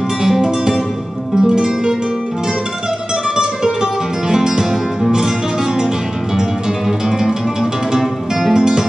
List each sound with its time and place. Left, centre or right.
0.3 s music: centre
1.3 s music: right
3.3 s music: centre
7.1 s music: centre
8.5 s music: right